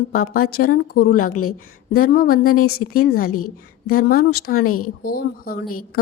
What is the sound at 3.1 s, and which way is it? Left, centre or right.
Speech, left.